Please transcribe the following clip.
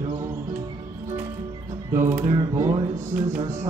Though their voices are